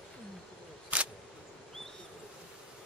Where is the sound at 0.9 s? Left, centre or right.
Right.